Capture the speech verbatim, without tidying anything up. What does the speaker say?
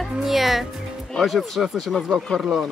Nie. Ojciec chrzestny się nazywał Corleone.